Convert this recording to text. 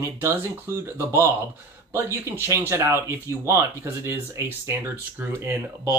And it does include the bulb, but you can change that out if you want because it is a standard screw-in bulb.